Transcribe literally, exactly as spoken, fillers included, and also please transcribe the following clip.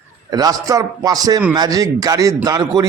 রাস্তার পাশে ম্যাজিক গাড়ি দাঁড় করিয়ে।